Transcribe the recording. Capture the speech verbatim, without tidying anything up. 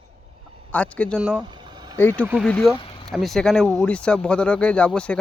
আজকের জন্য এইটুকু ভিডিও। আমি সেখানে উড়িষ্যা ভদ্রকে যাবো সেখানে।